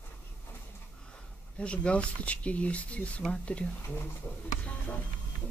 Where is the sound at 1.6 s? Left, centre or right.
Left.